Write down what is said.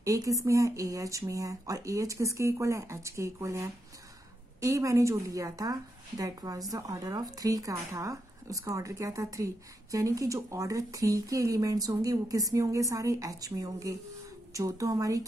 ए किस में है? ए एच में है, और ए एच किसके इक्वल है? एच के इक्वल है। ए मैंने जो लिया था that was the order of 3 का था, उसका ऑर्डर क्या था? 3, यानी कि जो ऑर्डर 3 के एलिमेंट्स होंगे वो किस में होंगे? सारे एच में होंगे। जो तो हमारी।